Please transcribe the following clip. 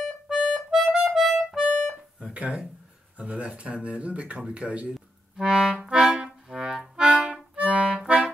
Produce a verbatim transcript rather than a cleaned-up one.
Okay, and the left hand there, a little bit complicated.